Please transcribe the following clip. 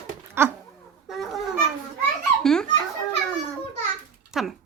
Al. Bana onu bana. Hı? Tamam.